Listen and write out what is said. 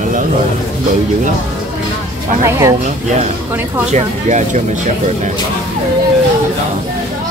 Lớn rồi, bự dữ lắm. Con này hả? Khôn lắm, yeah. Con này khôn hả? Yeah, German Shepherd nè.